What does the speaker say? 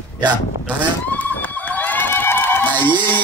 Ya. Na yeye.